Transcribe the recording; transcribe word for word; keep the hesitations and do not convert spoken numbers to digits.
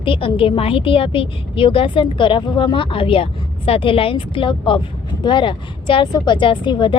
તે અંગે માહિતી આપી યોગાસન કરાવવામાં આવ્યા. સાથે Lions club of દ્વારા ચારસો પચાસથી વધારે.